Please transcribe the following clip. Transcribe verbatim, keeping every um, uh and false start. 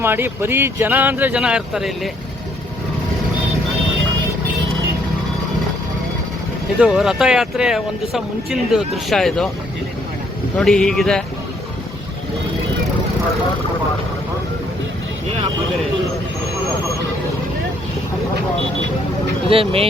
ಮಾಡಿ ಬರೀ ಜನ ಅಂದರೆ ಜನ ಇರ್ತಾರೆ ಇಲ್ಲಿ. ಇದು ರಥಯಾತ್ರೆ ಒಂದು ದಿವಸ ಮುಂಚಿನ ದೃಶ್ಯ ಇದು. ನೋಡಿ, ಹೀಗಿದೆ. ಇದೇ ಮೇನ್.